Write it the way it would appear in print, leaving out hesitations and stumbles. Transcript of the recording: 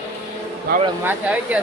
તો આપણે માથે આવી ગયા.